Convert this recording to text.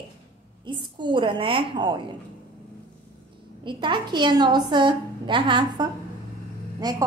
Escura, né? Olha. E tá aqui a nossa garrafa, né?